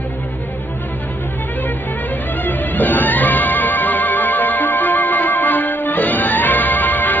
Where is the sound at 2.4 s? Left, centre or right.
Left.